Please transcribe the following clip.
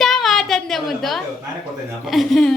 ಮಾತಂದೆ ಮುದ್ದು. ನಾನೇ ಕೊಡ್ತೇನೆ.